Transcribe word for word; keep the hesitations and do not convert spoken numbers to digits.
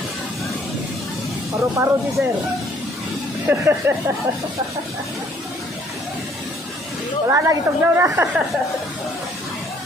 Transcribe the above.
Paro-paro si sir. Wala na, gitugnaw na.